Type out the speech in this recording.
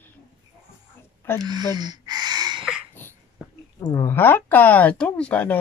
Badbad. Oh, haka, tungka na.